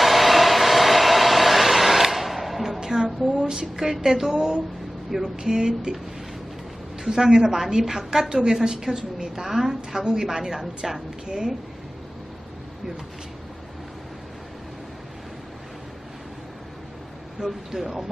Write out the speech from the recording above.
이렇게 하고 식을 때도 이렇게 두상에서 많이 바깥쪽에서 식혀줍니다. 자국이 많이 남지 않게 이렇게. 여러분들.